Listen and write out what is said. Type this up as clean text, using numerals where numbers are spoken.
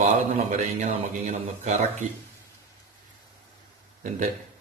ആകുന്നിടം വരെ ഇങ്ങനെ നമുക്കിങ്ങനെ ഒന്ന് കറക്കി ഇതിന്റെ.